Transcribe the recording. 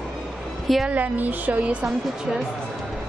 Here, let me show you some pictures.